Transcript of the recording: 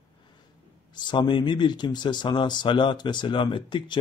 Samimi bir kimse sana salat ve selam ettikçe.